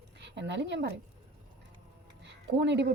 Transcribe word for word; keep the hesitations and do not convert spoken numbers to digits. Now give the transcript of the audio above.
എന്നാലും ഞാൻ പറയും. കൂണിടി.